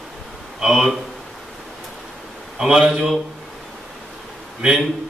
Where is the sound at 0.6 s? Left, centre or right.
Centre.